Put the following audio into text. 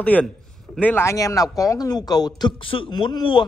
Tiền. Nên là anh em nào có cái nhu cầu thực sự muốn mua.